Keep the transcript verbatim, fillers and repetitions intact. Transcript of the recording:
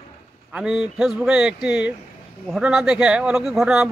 আমি ফেসবুকে একটি ঘটনা দেখে, অলৌকিক ঘটনা।